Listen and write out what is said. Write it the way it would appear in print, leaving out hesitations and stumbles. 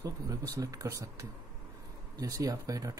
पूरे को सिलेक्ट कर सकते हो। जैसे ही आपका ये डाटा।